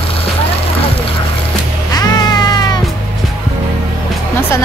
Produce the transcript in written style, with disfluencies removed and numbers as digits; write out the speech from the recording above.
Ah! Nasa